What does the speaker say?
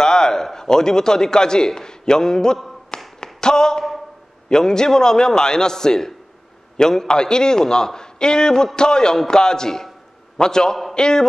어디부터 어디까지? 0부터 0 집어넣으면 마이너스 1. 0, 아, 1이구나. 1부터 0까지. 맞죠? 1부터.